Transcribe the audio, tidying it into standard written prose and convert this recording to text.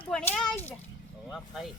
ભણ્યા આવી ગયા. હોવા ભાઈ.